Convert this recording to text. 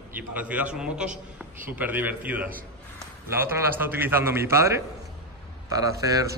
Y para ciudad son motos súper divertidas. La otra la está utilizando mi padre para hacer